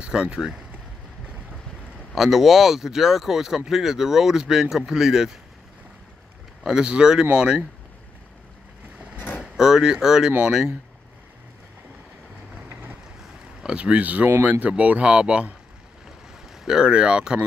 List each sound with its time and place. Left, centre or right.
0.0 s speech: centre
2.1 s speech: centre
6.7 s speech: centre
9.1 s vehicle: left
9.4 s speech: centre
13.6 s speech: centre
16.6 s speech: centre